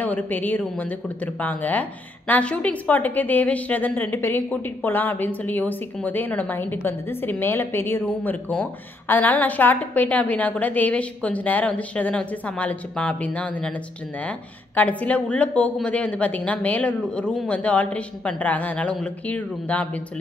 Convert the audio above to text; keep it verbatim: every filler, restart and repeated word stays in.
ஒரு பெரிய ரூம் வந்து கொடுத்துருப்பாங்க. நான் ஷூட்டிங் ஸ்பாட்டுக்கு தேவேஷ், ஸ்ரதன் ரெண்டு பேரையும் கூட்டிகிட்டு போகலாம் அப்படின்னு சொல்லி யோசிக்கும் போதே என்னோடய மைண்டுக்கு வந்தது, சரி மேலே பெரிய ரூம் இருக்கும், அதனால் நான் ஷார்ட்டுக்கு போயிட்டேன் அப்படின்னா கூட தேவேஷ் கொஞ்சம் நேரம் வந்து ஸ்ரதனை வச்சு சமாளிச்சுப்பான் அப்படின்னு தான் வந்து நினச்சிட்டு இருந்தேன். கடைசியில் உள்ளே போகும்போதே வந்து பார்த்திங்கன்னா மேலே ரூம் வந்து ஆல்ட்ரேஷன் பண்ணுறாங்க, அதனால் உங்களுக்கு கீழ் ரூம் தான் அப்படின்னு சொல்லி.